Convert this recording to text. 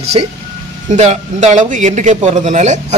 இந்த அளவுக்கு end gap வர்றதுனால.